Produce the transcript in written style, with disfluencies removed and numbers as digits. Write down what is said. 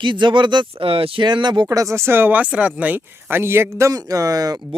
की जबरदस्त शेळ्यांना बोकडाचा सहवास राहत नाही आणि एकदम.